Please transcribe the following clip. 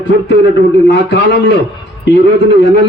పూర్తయినటువంటి నా కాలంలో ఈ రోజున.